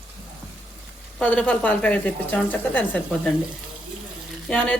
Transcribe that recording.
10 రూపాయలు పాల ప్యాకెట్ తెప్పించామంటే చక్కగా దానికి సరిపోద్దండి. ఏమైనా.